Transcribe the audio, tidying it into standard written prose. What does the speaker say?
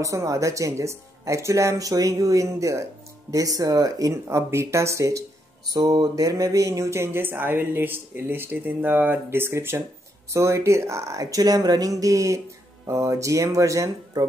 Some other changes. Actually, I am showing you in this in a beta stage, so there may be new changes. I will list it in the description. So it is actually I am running the GM version.